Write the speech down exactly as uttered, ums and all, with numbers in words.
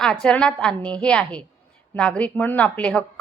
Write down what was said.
आचरणात आणणे हे आहे. नागरिक म्हणून आपले हक्क.